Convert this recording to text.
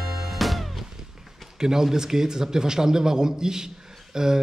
Genau um das geht's. Jetzt habt ihr verstanden, warum ich